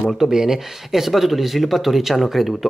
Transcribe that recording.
Molto bene e soprattutto gli sviluppatori ci hanno creduto.